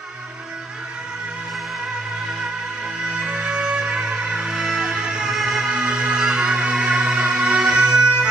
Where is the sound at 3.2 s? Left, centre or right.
Centre.